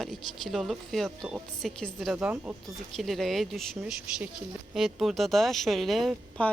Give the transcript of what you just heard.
2 kiloluk fiyatı 38 liradan 32 liraya düşmüş bu şekilde. Evet, burada da şöyle.